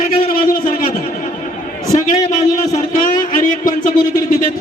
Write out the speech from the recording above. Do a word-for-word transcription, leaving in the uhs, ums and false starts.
सरका जरा बाजूला सरका आता. सगळे बाजूला सरका आणि एक पंच कोणीतरी तिथे.